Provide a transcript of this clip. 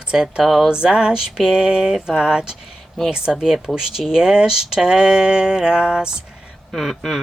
Chce to zaśpiewać, niech sobie puści jeszcze raz.